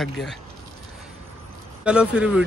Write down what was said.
थक गया है। चलो फिर।